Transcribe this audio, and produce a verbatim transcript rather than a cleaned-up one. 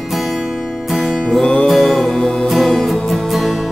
Oh.